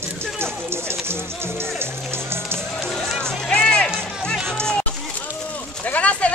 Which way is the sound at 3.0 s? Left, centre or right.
Centre.